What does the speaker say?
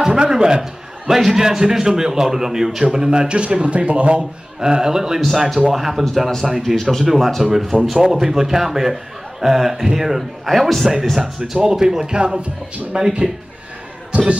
From everywhere. Ladies and gents, it is going to be uploaded on YouTube, and just give the people at home a little insight to what happens down at Sanny G's, because we do like to have a bit of fun. To all the people that can't be here, and I always say this actually, to all the people that can't unfortunately make it to the